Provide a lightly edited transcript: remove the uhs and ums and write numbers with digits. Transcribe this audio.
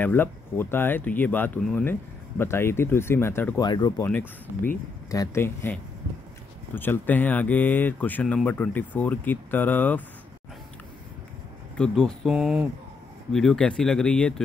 Develop होता है। तो ये बात उन्होंने बताई थी। तो इसी मेथड को हाइड्रोपोनिक्स भी कहते हैं। तो चलते हैं आगे क्वेश्चन नंबर 24 की तरफ। तो दोस्तों वीडियो कैसी लग रही है तो